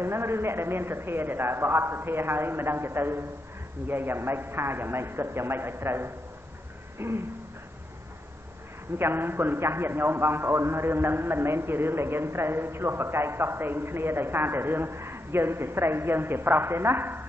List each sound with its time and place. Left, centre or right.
0.0 s a man's voice: right
8.9 s a man's voice: right